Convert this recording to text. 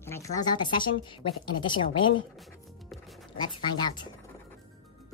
Can I close out the session with an additional win? Let's find out.